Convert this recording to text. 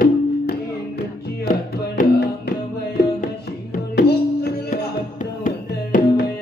Indu ciat padang baya hasigori.